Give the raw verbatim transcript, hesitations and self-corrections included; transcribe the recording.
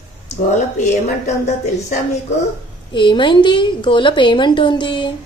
గోలపు ఏమంటుందో తెలుసా మీకు? ఏమైంది? గోలప్ ఏమంటోంది?